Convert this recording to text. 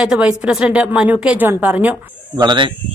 Vice president Manu K John പറഞ്ഞു. വളരെ.